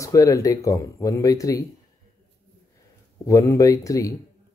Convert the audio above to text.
Square I'll take common, 1 by 3, 1 by 3.